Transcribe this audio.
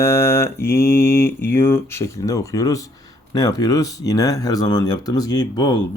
I, U şeklinde okuyoruz. Ne yapıyoruz? Yine her zaman yaptığımız gibi bol.